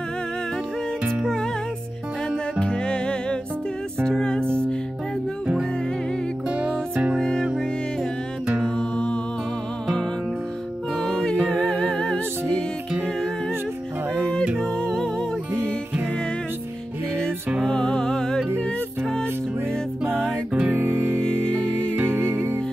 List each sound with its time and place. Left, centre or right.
2.6 s music: centre
8.6 s music: centre
11.0 s music: centre
14.6 s music: centre
15.5 s music: right
17.6 s music: centre
20.7 s music: right